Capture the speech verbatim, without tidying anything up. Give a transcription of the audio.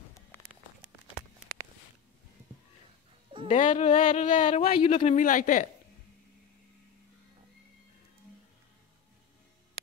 Daddy, daddy, daddy, why are you looking at me like that?